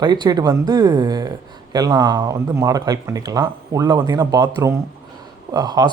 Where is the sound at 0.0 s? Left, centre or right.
Centre.